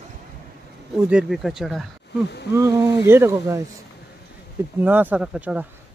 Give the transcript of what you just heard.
उधर भी कचरा। ये देखो गाइस, इतना सारा कचरा।